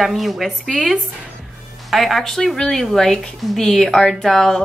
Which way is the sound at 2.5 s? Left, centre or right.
Centre.